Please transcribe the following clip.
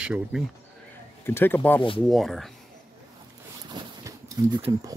Showed me. You can take a bottle of water and you can